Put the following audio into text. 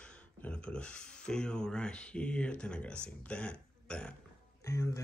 I'm gonna put a fill right here. Then I gotta seam that, that, and that.